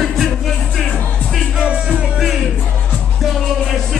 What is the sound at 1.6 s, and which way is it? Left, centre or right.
Music, right.